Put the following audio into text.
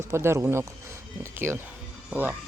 В подарунок. Такий от лак.